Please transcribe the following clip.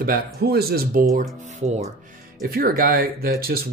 The bat, who is this board for? If you're a guy that just